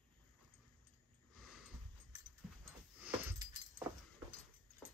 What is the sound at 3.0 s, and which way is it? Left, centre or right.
Dog, centre.